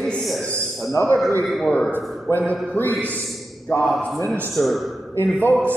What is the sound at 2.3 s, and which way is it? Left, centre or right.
Speech, left.